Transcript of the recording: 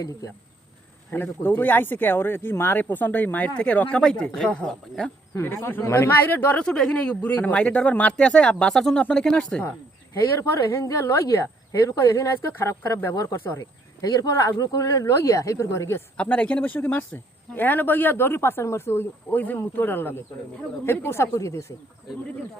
লিখিয়া। মানে দৌড়ে আইছে কে? ওর কি মারে প্রচন্ড, এই মায়ের থেকে রক্ষা পাইতে? হ্যাঁ? মানে মায়ের ডরে ছুটে এখানে বুড়ি। মানে মায়ের দরবার মারতে আসে আর বাঁচার জন্য আপনার এখানে আসছে? হ্যাঁ, হেয়ের পর এহেন দিয়া লই গিয়া হের কয় এখানে আজকে খারাপ খারাপ ব্যবহার করছে ওরে। হেয়ের পর আগ্রহ করে লই গিয়া হের ঘরে গেছে। আপনার এখানে বসে কি মারছে? এখানে বইয়া দড়ি পাচার মারছে, ওই যে মুতোড়ার লাগে সেই পোশাক করিয়ে দিয়েছে।